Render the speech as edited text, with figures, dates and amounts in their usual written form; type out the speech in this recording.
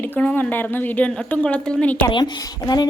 എടുക്കണമെന്നുണ്ടായിരുന്നു. Video ഒട്ടും കൊള്ളത്തില്ലെന്ന് എനിക്കറിയാം, എന്നാലും.